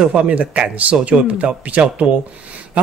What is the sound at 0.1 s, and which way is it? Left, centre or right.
Speech, right.